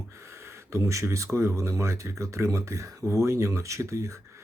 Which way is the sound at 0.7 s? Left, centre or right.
Right.